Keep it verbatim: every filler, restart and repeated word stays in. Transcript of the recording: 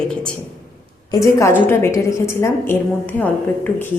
রেখেছি। এই যে কাজুটা বেটে রেখেছিলাম, এর মধ্যে অল্প একটু ঘি।